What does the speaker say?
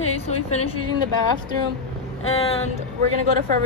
We finished using the bathroom and we're going to go to Forever.